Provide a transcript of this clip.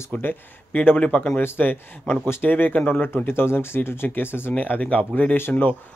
తీసుకుంటే పీడబ్ల్యూ పక్కన పెడితే మనకు స్టే వేకెంట్ రౌండ్లో 20,000 సీట్ వచ్చిన కేసెస్ ఉన్నాయి. అదే ఇంకా అప్గ్రేడేషన్లో